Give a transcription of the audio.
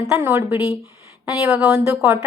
ಅಂತ ನೋಡಿಬಿಡಿ. ನಾನು ಇವಾಗ ಒಂದು ಕಾಟನ್.